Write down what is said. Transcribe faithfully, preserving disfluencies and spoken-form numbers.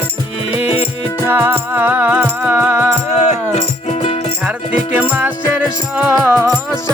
পিঠা। কার্তিক মাসের।